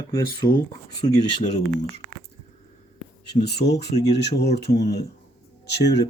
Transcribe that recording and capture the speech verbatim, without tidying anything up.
Ve soğuk su girişleri bulunur. Şimdi soğuk su girişi hortumunu çevirip